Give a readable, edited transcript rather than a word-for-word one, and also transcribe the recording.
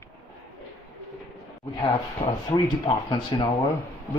We have three departments in our